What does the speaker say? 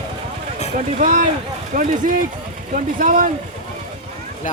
25, 26, 27.